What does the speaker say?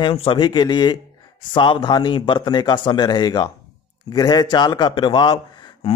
हैं, उन सभी के लिए सावधानी बरतने का समय रहेगा। ग्रह चाल का प्रभाव।